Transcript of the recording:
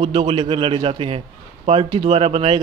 मुद्दों को लेकर लड़े जाते हैं। पार्टी द्वारा बनाए।